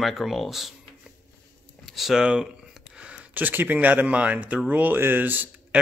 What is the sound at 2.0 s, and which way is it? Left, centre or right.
Speech, centre.